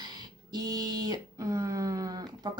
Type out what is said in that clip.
І поки.